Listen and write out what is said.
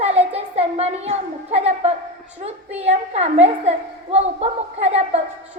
शाळेचे सन्माननीय मुख्याध्यापक श्रुत PM Kamble sir व उपमुख्याध्यापक.